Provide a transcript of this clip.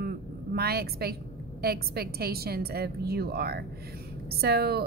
my expectations of you are. So